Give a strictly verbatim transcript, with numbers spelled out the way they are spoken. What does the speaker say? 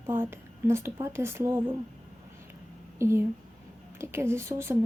Наступати словом. І тільки з Ісусом.